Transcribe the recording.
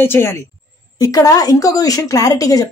చేయాలి. ఇక్కడ ఇంకొక విషయం క్లారిటీగా చెప్తాను.